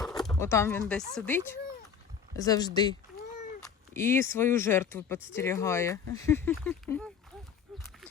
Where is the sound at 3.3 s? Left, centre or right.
Left.